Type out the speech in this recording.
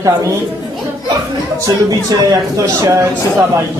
Bajkami? Czy lubicie, jak ktoś czyta bajki?